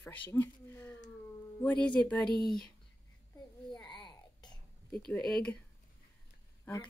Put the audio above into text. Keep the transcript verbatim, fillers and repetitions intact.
Refreshing. What is it, buddy? Give me an egg. Take your egg. Okay.